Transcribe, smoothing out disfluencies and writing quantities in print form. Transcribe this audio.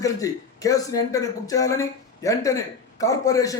కేసును వెంటనే బుక్ చేయాలని, వెంటనే కార్పొరేషన్.